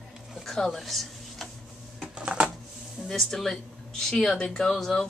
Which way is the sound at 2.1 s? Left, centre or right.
Centre.